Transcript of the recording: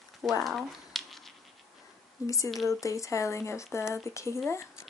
Wow. You can see the little detailing of the key there.